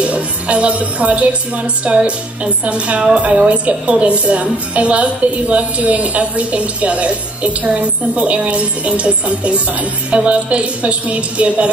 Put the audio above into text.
I love the projects you want to start, and somehow I always get pulled into them. I love that you love doing everything together. It turns simple errands into something fun. I love that you push me to be a better